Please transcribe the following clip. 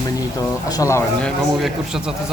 Menu to oszalałem, nie? Bo mówię, kurczę, co to za